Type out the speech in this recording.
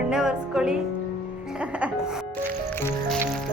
ಎಣ್ಣೆ ಒರೆಸ್ಕೊಳ್ಳಿ.